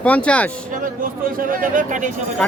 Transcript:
50। গোস্ত হিসাবে যাবে, কাঠি হিসাবে।